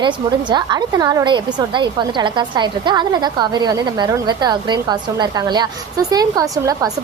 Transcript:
Marriage முடிஞ்ச அடுத்த நாளோட எபிசோட் தான் இப்போ வந்து டெலிகாஸ்ட் ஆயிட்டு இருக்கு. அதில் தான் காவேரி வந்து இந்த maroon with green காஸ்டியூம்ல இருக்காங்க இல்லையா? ஸோ சேம் காஸ்டியூம்ல பசு.